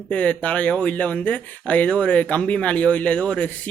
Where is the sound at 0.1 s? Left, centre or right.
Left.